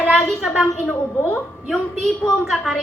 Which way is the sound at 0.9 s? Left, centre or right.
Left.